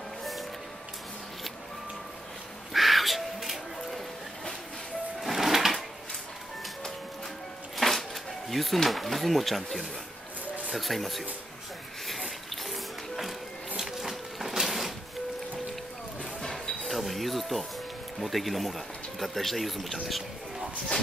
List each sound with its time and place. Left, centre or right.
2.7 s music: centre
5.2 s music: centre
7.7 s a sound: centre
8.8 s speech: centre
12.1 s a sound: centre
13.7 s printer: centre
16.3 s music: centre
16.8 s music: centre
18.2 s speech: centre